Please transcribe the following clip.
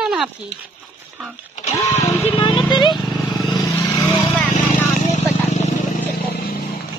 है आपकी? हाँ। कौन सी मैम है तेरी? मैं नाम नहीं पता किसी बच्चे को।